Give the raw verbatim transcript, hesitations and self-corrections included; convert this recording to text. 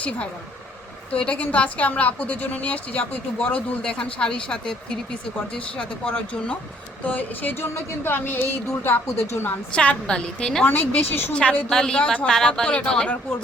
Viral. তো এটা কিন্তু আজকে আমরা আপুদের জন্য নিয়ে আসছি যে আপু একটু বড় দুল দেখান শাড়ির সাথে, থ্রি পিসে, গর্জেসের সাথে পরার জন্য। তো সেই জন্য কিন্তু আমি এই দুলটা আপুদের জন্য আনছি। চাঁদবালি, তাই না? অনেক বেশি সুন্দর এই দুলটা, চাঁদবালি বা তারাবালি ঝটপট করে এটা বলে। অর্ডার করবেন।